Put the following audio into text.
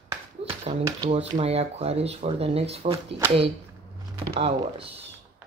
What's coming towards my Aquarius for the next 48 hours?